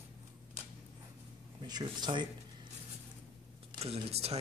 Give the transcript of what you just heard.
Make sure it's tight, because if it's tight,